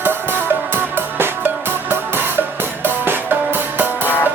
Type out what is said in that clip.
(no speech)